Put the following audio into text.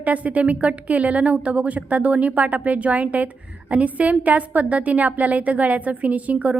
तिथे मी कट केलेलं नव्हतं. बघू शकता, दोन्ही पार्ट आपले जॉईंट आहेत आणि सेम त्याच पद्धतीने आपल्याला इथं गळ्याचं फिनिशिंग करून.